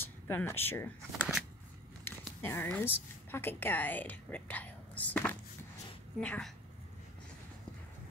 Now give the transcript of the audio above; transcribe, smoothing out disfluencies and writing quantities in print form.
But I'm not sure. There is Pocket Guide Reptiles. Now,